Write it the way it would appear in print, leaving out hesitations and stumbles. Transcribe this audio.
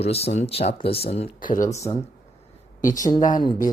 Kurusun, çatlasın, kırılsın, içinden bir